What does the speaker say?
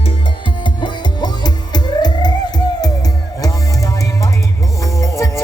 ทำใจไม่ถูก